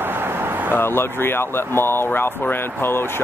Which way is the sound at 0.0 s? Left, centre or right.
Right.